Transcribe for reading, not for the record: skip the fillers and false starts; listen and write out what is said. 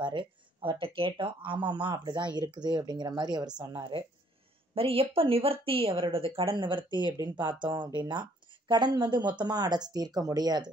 அவர்கிட்ட கேட்டோம், ஆமாம்மா அப்படி தான் இருக்குது அப்படிங்கிற மாதிரி அவர் சொன்னார். மாதிரி எப்போ நிவர்த்தி அவரோடது கடன் நிவர்த்தி அப்படின்னு பார்த்தோம் அப்படின்னா, கடன் வந்து மொத்தமாக அடைச்சி தீர்க்க முடியாது.